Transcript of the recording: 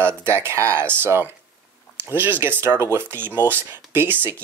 the deck has. So let's just get started with the most basic